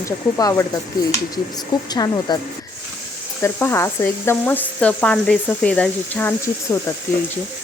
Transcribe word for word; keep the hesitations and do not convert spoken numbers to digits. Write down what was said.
खूप आवडतात केळीचे चिप्स, खूप छान होतात. तर पहा, असं एकदम मस्त पांढरे सफेद असे छान चिप्स होतात केळीचे.